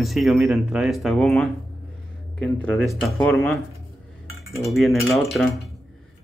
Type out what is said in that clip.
Sencillo, miren, trae esta goma que entra de esta forma. Luego viene la otra.